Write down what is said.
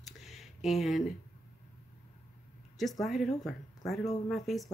And just glide it over. Glide it over my face.